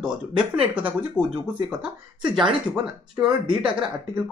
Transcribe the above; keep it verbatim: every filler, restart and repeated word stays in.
The zoo. Definite କଥା କହୁଛି, କୋଉ ଜୁକୁ ସେ କଥା ସେ ଜାଣିଥିବ ନା। ସେଠି ଆମେ ଦୁଇଟା ଆଗରେ ଆର୍ଟିକଲ।